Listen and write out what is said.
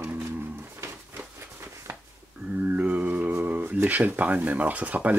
l'échelle par elle-même. Alors ça ne sera pas